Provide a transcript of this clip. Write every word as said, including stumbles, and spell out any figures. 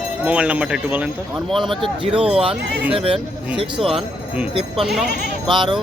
Mobile নাম্বারটা একটু বলেন তো। আমার মোবাইল নাম্বার হচ্ছে zero one seven six one হুম। তিপ্পান্ন বারো।